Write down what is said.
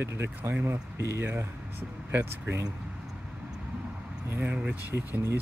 To climb up the PETScreen, yeah, which he can